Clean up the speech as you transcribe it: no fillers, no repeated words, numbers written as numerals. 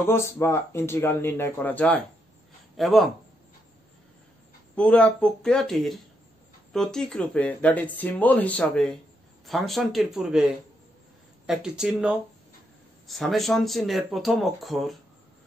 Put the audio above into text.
যোগজ বা ইন্টিগ্রাল নির্ণয় করা যায় এবং পুরা প্রক্রিয়াটির প্রতীক রূপে, that is symbol হিসাবে ফাংশনটির পূর্বে একটি চিহ্ন, সামেশন চিহ্নের প্রথম অক্ষর।